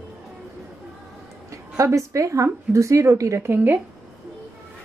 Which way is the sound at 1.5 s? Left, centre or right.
Right.